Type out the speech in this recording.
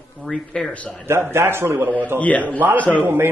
repair side. That's really what I want to talk about. A lot of people may